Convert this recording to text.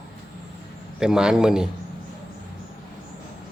แต่หมานมื้อนี้